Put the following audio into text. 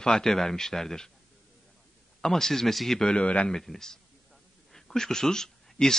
Menfaate vermişlerdir. Ama siz Mesih'i böyle öğrenmediniz. Kuşkusuz.